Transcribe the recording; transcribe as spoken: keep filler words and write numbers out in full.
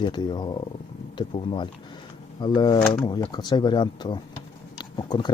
Його типу в ноль. Але, ну, як цей варіант, то, ну, конкретно.